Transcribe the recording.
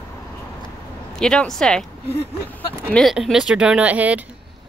You don't say. Mr. Donut Head.